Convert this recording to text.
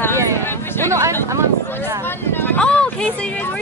Yeah. Well, no, I'm on. Oh, okay. So you guys work.